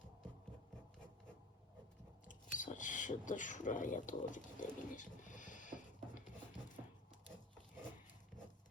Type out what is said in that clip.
Saçı da şuraya doğru gidebilir.